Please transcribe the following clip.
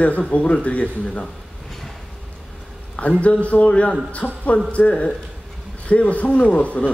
대해서 보고를 드리겠습니다. 안전성을 위한 첫 번째 세부 성능으로서는